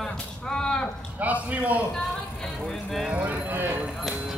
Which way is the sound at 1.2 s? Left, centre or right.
Right.